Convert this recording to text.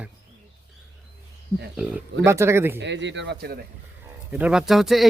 হ্যাঁ, বাচ্চাটাকে দেখি। এই যে এটার বাচ্চাটা দেখেন। এটার বাচ্চা হচ্ছে।